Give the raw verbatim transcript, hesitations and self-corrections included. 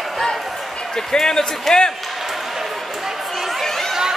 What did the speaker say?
To Cam, it's a Cam.